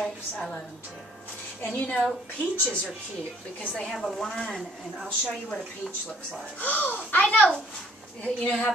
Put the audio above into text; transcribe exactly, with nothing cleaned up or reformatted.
Grapes, I love them too. And you know, peaches are cute because they have a line, and I'll show you what a peach looks like. I know. You know how